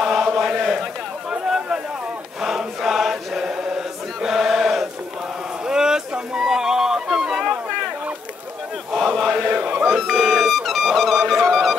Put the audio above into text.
Namhlanje.